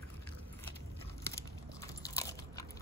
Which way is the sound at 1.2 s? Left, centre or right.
Centre.